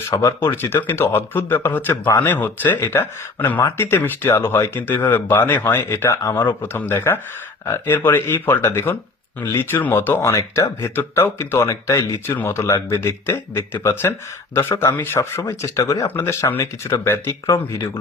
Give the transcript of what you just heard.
সবার পরিচিত, কিন্তু অদ্ভুত ব্যাপার হচ্ছে বানে হচ্ছে এটা, মানে মাটিতে মিষ্টি আলু হয় কিন্তু এইভাবে বানে হয়, এটা আমারও প্রথম দেখা। এরপরে এই ফলটা দেখুন, লিচুর মতো অনেকটা, ভেতরটাও কিন্তু অনেকটাই লিচুর মতো লাগবে দেখতে, দেখতে পাচ্ছেন। দর্শক, আমি সবসময় চেষ্টা করি আপনাদের সামনে কিছুটা ব্যতিক্রম ভিডিওগুলো।